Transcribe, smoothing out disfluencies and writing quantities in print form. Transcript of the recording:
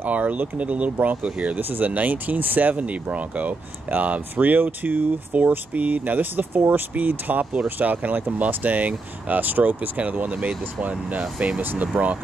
Are looking at a little Bronco here. This is a 1970 Bronco, 302 4-speed. Now this is a 4-speed top loader style, kind of like the Mustang. Stroppe is kind of the one that made this one famous in the Bronco.